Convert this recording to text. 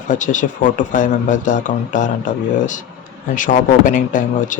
వచ్చేసి 4 to 5 members దాకా ఉంటారంట viewers. And shop opening time వచ్చేసి.